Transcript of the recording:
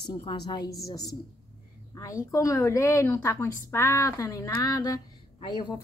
Assim, com as raízes assim. Aí, como eu olhei, não tá com espata nem nada. Aí eu vou